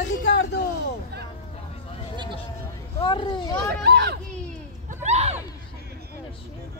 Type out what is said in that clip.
Ricardo! Corre! Bora, Ricky!